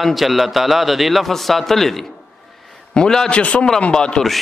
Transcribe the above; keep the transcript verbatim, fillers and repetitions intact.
چې الله تعالی د دې لفظ ساتلی دی. مولا چې څومره باتور.